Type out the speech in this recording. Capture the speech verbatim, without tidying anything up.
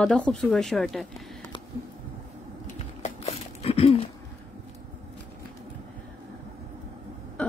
ज़्यादा खूबसूरत शर्ट है।